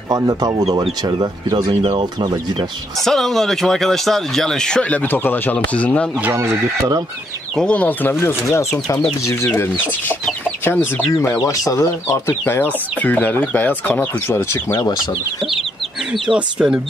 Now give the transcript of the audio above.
Anne tavuğu da var içeride. Birazdan gider altına da girer. Selamünaleyküm arkadaşlar. Gelin şöyle bir tokalaşalım sizinle. Canınızı gırtlaram. Gogon altına biliyorsunuz en son pembe bir civciv vermiştik. Kendisi büyümeye başladı. Artık beyaz tüyleri, beyaz kanat uçları çıkmaya başladı. Aslanım.